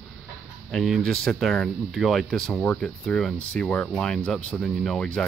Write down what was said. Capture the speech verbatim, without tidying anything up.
And you can just sit there and go like this and work it through and see where it lines up, so then you know exactly.